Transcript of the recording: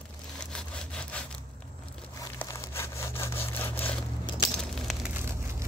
(no speech)